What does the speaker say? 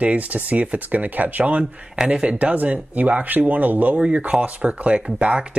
days to see if it's going to catch on. And if it doesn't, you actually want to lower your cost per click back